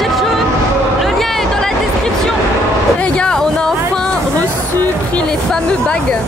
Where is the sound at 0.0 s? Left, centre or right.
Centre.